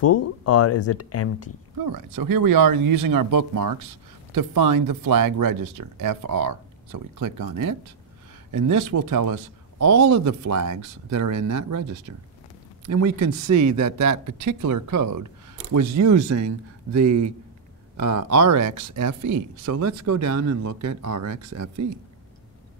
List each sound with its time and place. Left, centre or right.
0.0 s speech: left
1.9 s speech: right